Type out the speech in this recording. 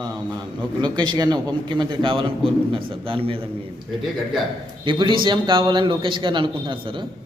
మన లోకేష్ గారిని ఉప ముఖ్యమంత్రి కావాలని కోరుకుంటున్నారు సార్. దాని మీద మీ ఏంటి గట్టిగా? డిప్యూటీ సీఎం కావాలని లోకేష్ గారిని అనుకుంటున్నారు సార్.